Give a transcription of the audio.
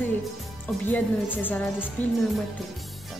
Об'єднуються заради спільної мети.